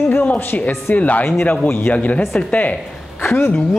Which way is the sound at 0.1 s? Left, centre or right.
Left.